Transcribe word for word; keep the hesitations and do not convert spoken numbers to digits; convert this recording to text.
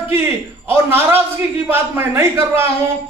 की और नाराजगी की बात मैं नहीं कर रहा हूं।